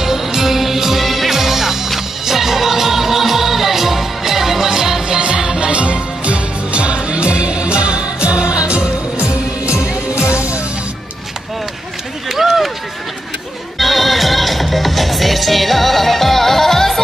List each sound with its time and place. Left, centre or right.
0.0 s music: centre
5.7 s music: right
12.3 s run: centre
13.7 s music: centre